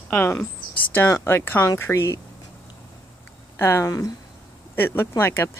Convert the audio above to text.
Stone, like concrete. It looked like a